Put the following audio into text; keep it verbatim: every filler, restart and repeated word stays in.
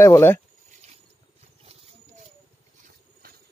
Boleh.